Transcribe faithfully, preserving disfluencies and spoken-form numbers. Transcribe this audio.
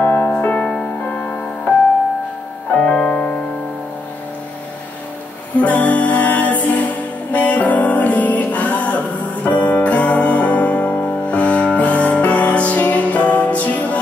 なぜ巡り合うのかを私たちは。